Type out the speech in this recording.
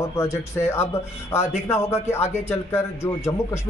Projects है। अब देखना होगा कि आगे चलकर जो जम्मू कश्मीर।